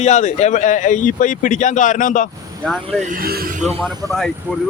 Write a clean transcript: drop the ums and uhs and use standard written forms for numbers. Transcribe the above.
സിയാദ്, ഇപ്പൊ ഈ പിടിക്കാൻ കാരണം എന്താ? ഞങ്ങളെ ഈ ബഹുമാനപ്പെട്ട ഹൈക്കോടതി.